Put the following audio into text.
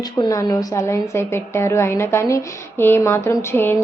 చూపించుకున్నాను, సలైన్స్ అవి పెట్టారు. అయినా కానీ ఏ మాత్రం చేంజ్.